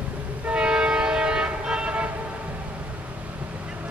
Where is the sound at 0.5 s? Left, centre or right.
Centre.